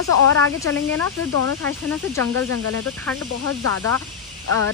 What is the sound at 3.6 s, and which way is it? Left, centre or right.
Speech, right.